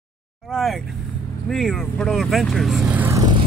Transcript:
All right, it's me, Roberto Adventures.